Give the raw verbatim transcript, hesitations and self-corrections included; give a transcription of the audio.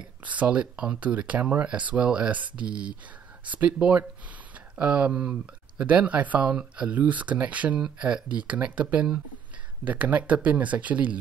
Solid onto the camera as well as the splitboard. Um, but then I found a loose connection at the connector pin. The connector pin is actually